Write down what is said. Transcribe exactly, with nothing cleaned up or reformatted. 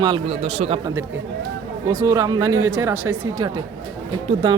মালগুলো দর্শক আপনাদেরকে। প্রচুর আমদানি হয়েছে রাজশাহী সিটি হাটে। একটু দাম।